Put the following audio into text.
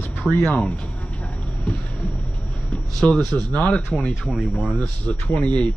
Pre-owned. Okay. So this is not a 2021, this is a 2018.